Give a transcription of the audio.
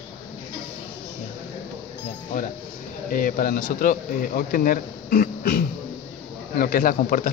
Ya, ahora, para nosotros obtener lo que es las compuertas.